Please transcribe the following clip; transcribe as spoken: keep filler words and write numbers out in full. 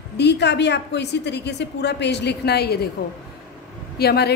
D का भी आपको इसी तरीके से पूरा पेज लिखना है। ये देखो, ये हमारे।